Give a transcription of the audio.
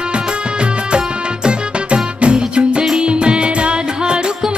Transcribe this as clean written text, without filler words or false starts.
मेरी चुंदड़ी में राधा।